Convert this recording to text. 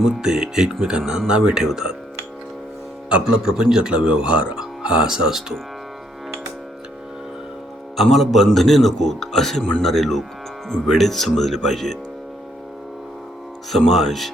मग ते एकमेकांना नावे ठेवतात. आपला प्रपंचातला व्यवहार हा असा असतो. आम्हाला बंधने नकोत असे म्हणणारे लोक वेडेच समजले पाहिजेत. समाज.